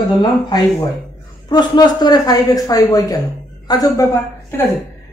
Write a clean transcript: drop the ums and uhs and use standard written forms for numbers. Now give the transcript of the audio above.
ধরলাম 5y। প্রশ্ন আসতে পারে 5x 5y কেন, আজব ব্যাপার, ঠিক আছে।